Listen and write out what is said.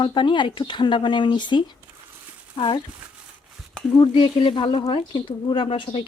পানি আর একটু ঠান্ডা পানি আমি নিছি। আর গুড় দিয়ে খেলে ভালো হয়, কিন্তু গুড় আমরা সবাই।